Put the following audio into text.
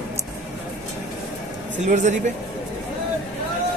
Silver जरी पे।